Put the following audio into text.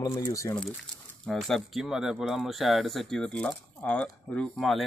നമ്മളിന്ന് യൂസ് ചെയ്യണത്. സബ്കിയും അതേപോലെ നമ്മൾ ഷാഡ് സെറ്റ് ചെയ്തിട്ടുള്ള ആ ഒരു മാല.